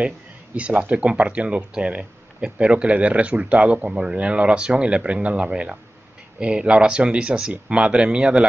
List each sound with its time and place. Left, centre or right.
0.6 s speech: right